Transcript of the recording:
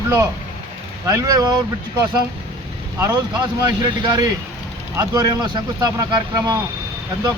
లో railway over bridge కోసం ఆ రోజు కాసు మహేష్ రెడ్డి గారి ఆధ్వర్యంలో శంకుస్థాపన కార్యక్రమం ఎంతో.